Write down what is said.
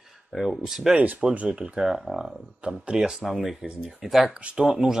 У себя я использую только там три основных из них. Итак, что нужно